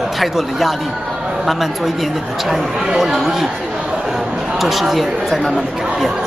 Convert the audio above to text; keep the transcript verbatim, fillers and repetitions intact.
太多的压力，慢慢做一点点的参与，多留意，这世界在慢慢的改变。